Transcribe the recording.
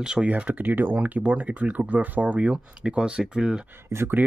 So you have to create your own keyboard. It will good work for you, because it will, if you create